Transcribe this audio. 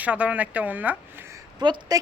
সাধারণ একটা ওড়না। প্রত্যেক।